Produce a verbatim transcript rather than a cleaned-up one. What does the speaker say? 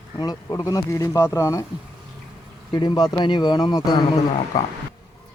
നമ്മൾ കൊടുക്കുന്ന ഫീഡിങ് പാത്രമാണ്. ഫീഡിങ് പാത്രം ഇനി വേണമെന്നൊക്കെ നമുക്ക് നോക്കാം.